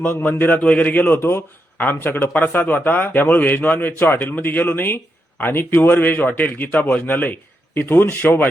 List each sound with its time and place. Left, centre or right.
0.0 s speech: left